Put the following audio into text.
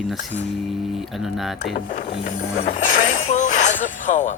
Na si ano natin, Imon. Tranquil as a poem.